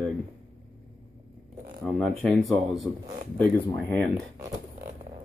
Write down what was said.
Big. That chainsaw is as big as my hand.